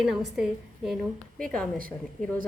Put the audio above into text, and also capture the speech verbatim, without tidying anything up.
నమస్తే, నేను మీ కామేశ్వరిని. ఈరోజు.